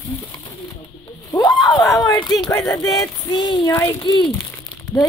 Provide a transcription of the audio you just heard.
Uau, amor, tem coisa dentro sim. Olha aqui.